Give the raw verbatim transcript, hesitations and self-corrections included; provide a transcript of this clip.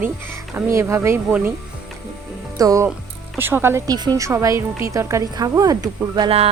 আমি এভাবেই বলি। তো সকালে টিফিন সবাই রুটি তরকারি খাবো, আর দুপুরবেলা।